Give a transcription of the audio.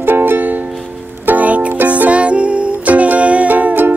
Like the sun to.